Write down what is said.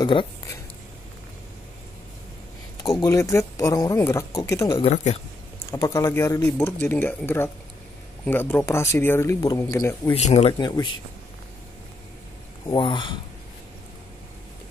Gerak. Kok gue lihat-lihat orang-orang gerak, kok kita nggak gerak ya? Apakah lagi hari libur jadi nggak gerak, nggak beroperasi di hari libur mungkin ya? Wih, ngeleknya, wih, wah.